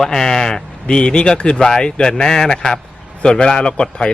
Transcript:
R D นี่ก็คือ drive เดินหน้านะครับ ส่วนเวลาเรากดถอย